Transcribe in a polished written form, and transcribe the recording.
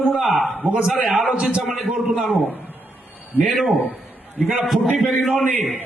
కూడా ఒకసారి ఆలోచించమని కోరుతున్నాను. నేను ఇక్కడ పుట్టి పెరిగినోని.